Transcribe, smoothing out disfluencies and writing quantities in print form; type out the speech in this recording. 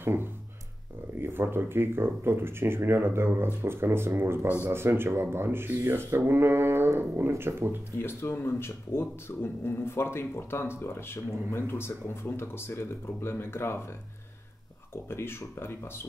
E foarte ok că totuși 5 milioane de euro, ați spus că nu sunt mulți bani, dar sunt ceva bani și este un început. Este un început, un foarte important, deoarece monumentul se confruntă cu o serie de probleme grave. Acoperișul pe aripa.